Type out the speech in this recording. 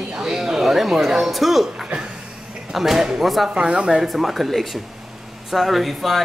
Oh, that mug got took. Once I find it, I'm added to my collection. Sorry. If you find